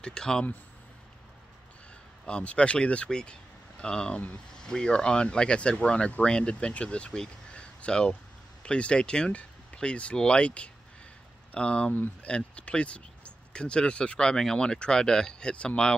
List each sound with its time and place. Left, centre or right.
0.0 s speech: centre
2.2 s speech: centre
11.9 s speech: left
12.3 s speech: centre